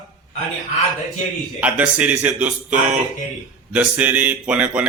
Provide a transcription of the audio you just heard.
અને આ દશેરી છે. આ દશેરી છે દોસ્તો. આ દશેરી. દશેરી કોને કોને?